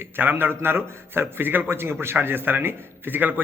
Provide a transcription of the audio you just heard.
చాలామంది అడుగుతున్నారు, sir physical coaching ఎప్పుడు స్టార్ట్ చేస్తారని. ఫిజికల్